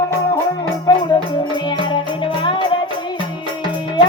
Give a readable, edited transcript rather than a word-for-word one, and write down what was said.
होई कवड्याची. मी आरतीन वाड्याची.